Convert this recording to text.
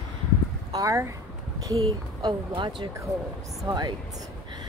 Archaeological site.